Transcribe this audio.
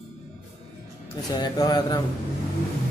Ese el espejo de atrás.